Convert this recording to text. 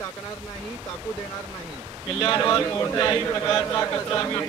टाकणार नाही, टाकू देणार नाही. किल्ल्यांवर कोणत्याही प्रकारचा कचरा मी.